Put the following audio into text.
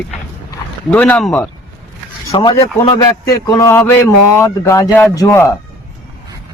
2 নম্বর, সমাজে কোনো ব্যক্তির কোনোভাবেই মদ, গাঁজা, জুয়া।